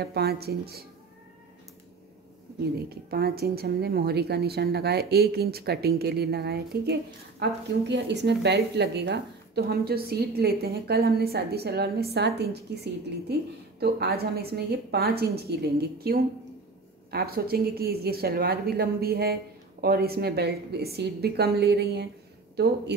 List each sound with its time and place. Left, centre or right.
0.0 s a woman's voice: right
2.9 s a woman's voice: right